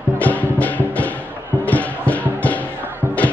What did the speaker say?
(no speech)